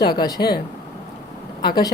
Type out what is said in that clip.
আকাশ, হ্যাঁ, আকাশে।